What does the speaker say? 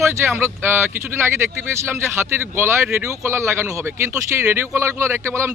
যে আমরা কিছুদিন আগে দেখতে পেয়েছিলাম যে হাতির গলায় রেডিও কলার লাগানো হবে, কিন্তু সেই রেডিও কলারগুলো দেখতে পেলাম।